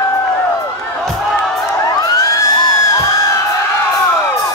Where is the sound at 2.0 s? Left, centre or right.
Left.